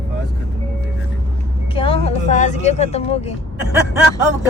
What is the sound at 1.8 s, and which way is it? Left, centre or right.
Speech, centre.